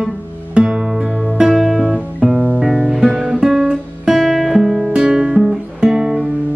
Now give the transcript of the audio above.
(no speech)